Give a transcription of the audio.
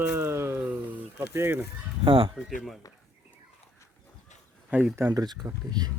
Copy आहे ना? हां. ते मागे. हा, तांदूळची कॉपी.